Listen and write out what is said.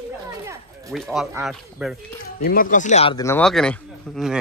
We all are हिम्मत कसैले हार्दैन म कि नै।